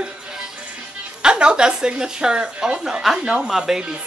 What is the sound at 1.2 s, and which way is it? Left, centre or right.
Speech, centre.